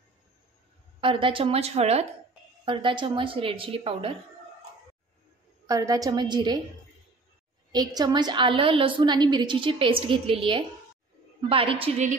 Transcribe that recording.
अर्धा चम्मच हळद, अर्धा चम्मच red chilli powder, अर्धा चम्मच जिरे, 1 चम्मच आलं लसूण आणि मिरचीची पेस्ट घेतलेली आहे, बारीक चिरलेली.